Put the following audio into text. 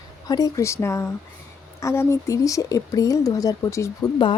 হরে কৃষ্ণা। আগামী 30শে এপ্রিল 2025 বুধবার।